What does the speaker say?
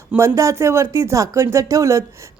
मंद आचेवरती झाकण जर ठेवलं.